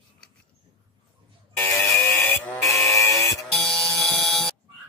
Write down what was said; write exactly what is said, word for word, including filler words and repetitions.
(no speech)